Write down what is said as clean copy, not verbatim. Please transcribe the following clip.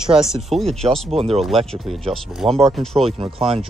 Contrasted, fully adjustable, and they're electrically adjustable. Lumbar control, you can recline,